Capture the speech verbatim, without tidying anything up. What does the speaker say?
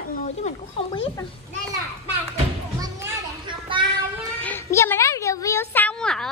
Mọi người chứ mình cũng không biết đâu. Đây là bàn của mình nha, để học bài nha. Bây giờ mình đã review xong rồi.